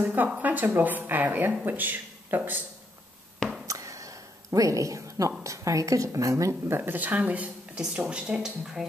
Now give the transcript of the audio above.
We've got quite a rough area, which looks really not very good at the moment, but by the time we've distorted it and created